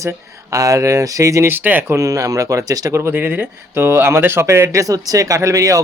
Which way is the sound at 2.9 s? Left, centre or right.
Right.